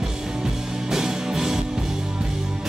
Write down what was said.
(no speech)